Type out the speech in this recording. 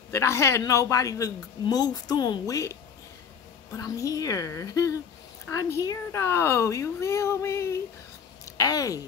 That I had nobody to move through them with. But I'm here. I'm here though. You feel me? Hey.